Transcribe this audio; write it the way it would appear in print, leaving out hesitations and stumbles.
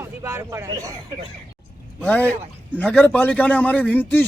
ભાઈ, નગરપાલિકાને અમારી વિનંતી.